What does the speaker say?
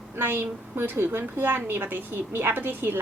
ในมือถือเพื่อนๆ มีปฏิทินมีแอปปฏิทิน